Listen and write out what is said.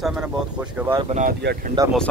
मैंने बहुत खुशगवार बना दिया, ठंडा मौसम।